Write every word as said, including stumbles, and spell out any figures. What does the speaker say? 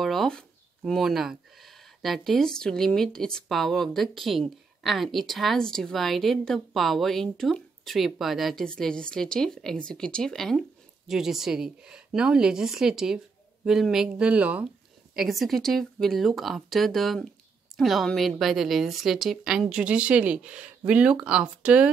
Of monarch, that is to limit its power of the king, and it has divided the power into three parts, that is legislative, executive and judiciary. Now legislative will make the law, executive will look after the law made by the legislative, and judiciary will look after.